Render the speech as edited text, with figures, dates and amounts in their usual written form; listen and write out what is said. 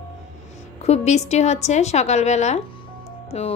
খুব বৃষ্টি হচ্ছে সকালবেলা, তো।